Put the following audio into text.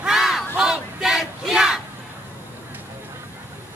5 6 7 เฮีย